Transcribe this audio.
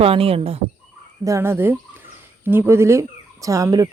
പാണി കണ്ടോ, ഇതാണത്. ഇനിയിപ്പോൾ ഇതിൽ ചാമ്പിലിട്ട്.